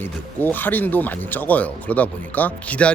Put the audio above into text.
늦고 할인도 많이 적어요. 그러다 보니까 기다리.